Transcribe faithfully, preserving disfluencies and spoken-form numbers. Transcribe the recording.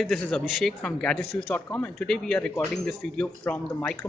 This is Abhishek from gadgets news dot com, and today we are recording this video from the Micro.